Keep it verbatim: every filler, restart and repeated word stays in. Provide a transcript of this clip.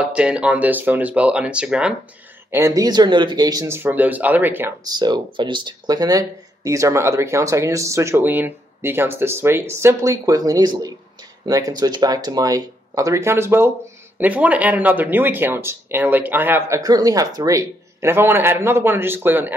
Logged in on this phone as well on Instagram. And these are notifications from those other accounts. So if I just click on it, these are my other accounts. I can just switch between the accounts this way, simply, quickly, and easily. And I can switch back to my other account as well. And if I want to add another new account, and like I have, I currently have three. And if I want to add another one, I just click on